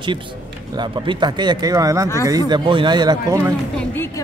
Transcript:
Chips, las papitas aquellas que iban adelante, que dijiste vos y nadie las come. Entendí que